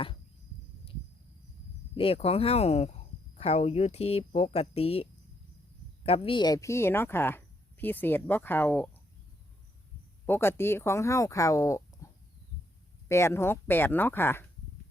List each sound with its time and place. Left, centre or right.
2.0 s speech: left; by 8.9 s centre
10.2 s speech: centre
12.0 s a sound: centre
13.1 s speech: centre